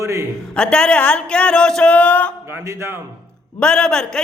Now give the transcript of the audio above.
અત્યારે હાલ ક્યાં રહો છો? ગાંધીધામ. બરાબર. કઈ?